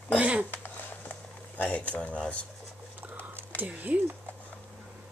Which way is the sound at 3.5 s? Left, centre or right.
Right.